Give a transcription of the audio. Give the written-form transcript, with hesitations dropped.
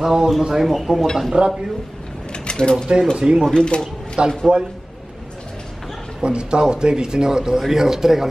No sabemos cómo tan rápido, pero ustedes lo seguimos viendo tal cual cuando estaba usted vistiendo todavía los tres.